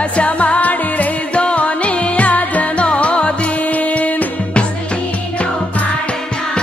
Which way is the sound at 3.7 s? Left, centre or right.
Left.